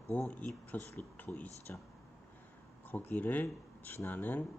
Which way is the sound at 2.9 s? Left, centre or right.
Left.